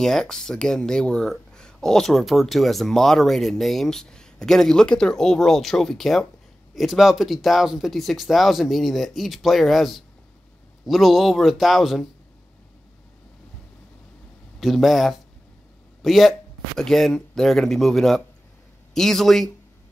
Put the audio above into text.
Again, they were also referred to as the moderated names. Again, if you look at their overall trophy count, it's about 50,000, 56,000, meaning that each player has a little over 1,000. Do the math. But yet, again, they're going to be moving up easily.